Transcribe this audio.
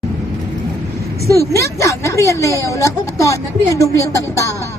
สืบเนื่องจากนักเรียนเลวและองค์กรนักเรียนโรงเรียนต่างๆ